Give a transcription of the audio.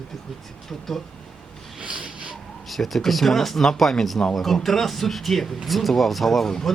Отців. Тобто Святе письмо на пам'ять знав його. Контраст суттєвий. Цитував з голови.